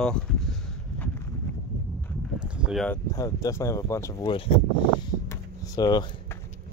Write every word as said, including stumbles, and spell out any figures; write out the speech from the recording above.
So yeah, I have, definitely have a bunch of wood. So.